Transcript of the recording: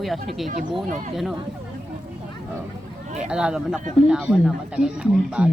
Sibuyas, nakikibunot, gano'n. Oh. Eh, ala naman akong asawa na matagal na akong balo.